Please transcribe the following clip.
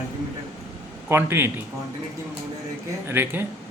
Multimeter continuity. Continuity মোডে রেখে। রেখে।